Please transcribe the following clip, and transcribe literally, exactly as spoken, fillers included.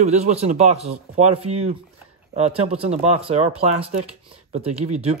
But this is what's in the box. There's quite a few uh, templates in the box. They are plastic, but they give you